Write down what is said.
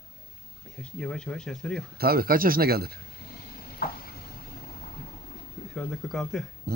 Yavaş yavaş yaşlanıyor. Tabii, kaç yaşına geldin? Şu anda 46.